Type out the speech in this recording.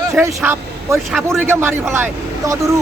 সেই সাপ ওই সাপুরিকে মারি ফেলায়। তদরূপ।